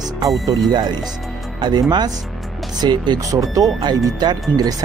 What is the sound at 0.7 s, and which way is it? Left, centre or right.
Speech, right.